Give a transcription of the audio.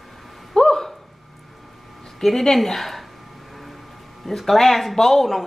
Whew. Let's get it in there. This glass bowl don't